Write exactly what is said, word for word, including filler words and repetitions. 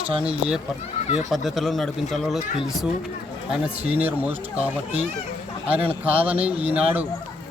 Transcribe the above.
రాష్ట్రాన్ని ఏ ప ఏ పద్ధతిలో నడిపించాలో తెలుసు. ఆయన సీనియర్ మోస్ట్ కాబట్టి ఆయనను కాదని ఈనాడు.